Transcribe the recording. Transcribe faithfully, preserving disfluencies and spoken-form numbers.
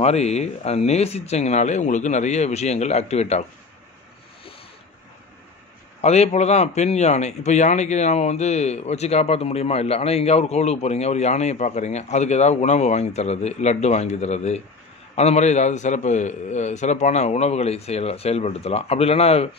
மாதிரி நேசிச்சிங்கனாலே உங்களுக்கு நிறைய விஷயங்கள் ஆக்டிவேட் ஆகும். அதே போல் தான் பெண் யானை. இப்போ யானைக்கு நாம் வந்து வச்சு காப்பாற்ற முடியுமா? இல்லை. ஆனால் எங்கேயாவது ஒரு கோவிலுக்கு போகிறீங்க, ஒரு யானையை பார்க்குறீங்க, அதுக்கு ஏதாவது உணவு வாங்கி தர்றது, லட்டு வாங்கி தர்றது, அந்த மாதிரி ஏதாவது சிறப்பு சிறப்பான உணவுகளை செயல் செயல்படுத்தலாம். அப்படி இல்லைன்னா.